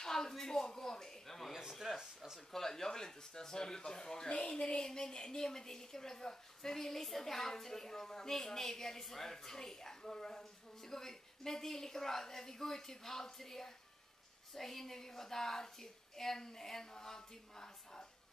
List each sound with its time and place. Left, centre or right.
0.0 s a woman's voice: centre
1.5 s speech: centre
2.5 s a woman's voice: centre
4.3 s a woman's voice: left